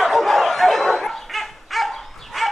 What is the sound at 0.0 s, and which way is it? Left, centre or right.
Dog, centre.